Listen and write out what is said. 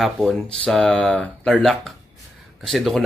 Hapon sa Tarlac. Kasi doon ko